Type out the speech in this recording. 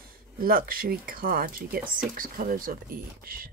Luxury cards. You get 6 colours of each.